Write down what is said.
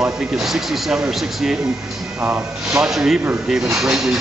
I think it's 67 or 68, and Roger Ebert gave it a great review.